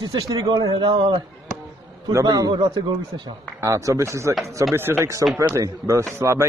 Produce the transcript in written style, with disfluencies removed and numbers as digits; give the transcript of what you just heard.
Sice 4 góly nedal, ale furt má o 20 gólů víc než já. A co by si řekl soupeři? Byl slabý?